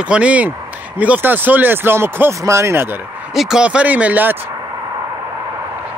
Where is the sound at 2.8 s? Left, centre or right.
Right.